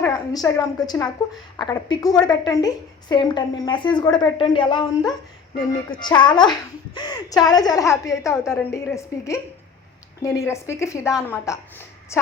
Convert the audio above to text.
ఇన్స్టాగ్రామ్కి వచ్చి నాకు అక్కడ పిక్ కూడా పెట్టండి, సేమ్ టైం మీ మెసేజ్ కూడా పెట్టండి ఎలా ఉందో. నేను మీకు చాలా చాలా చాలా హ్యాపీ అయితే అవుతారండి ఈ రెసిపీకి. నేను ఈ రెసిపీకి ఫిదా అనమాట.